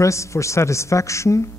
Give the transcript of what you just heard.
Quest for satisfaction.